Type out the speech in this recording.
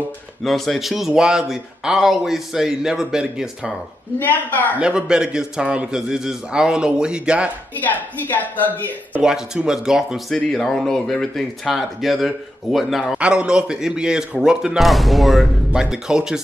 You know what I'm saying? Choose wisely. I always say never bet against Tom. Never. Never bet against Tom because it's just, I don't know what he got. He got the gift. I'm watching too much Gotham City and I don't know if everything's tied together or whatnot. I don't know if the NBA is corrupt or not, or like the coaches.